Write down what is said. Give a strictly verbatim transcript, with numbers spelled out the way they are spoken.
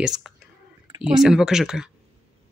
Есть. А ну покажи-ка.